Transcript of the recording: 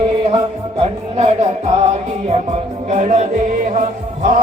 ಕನ್ನಡ ತಾಯಿಯ ಮಕ್ಕಳ ದೇಹ.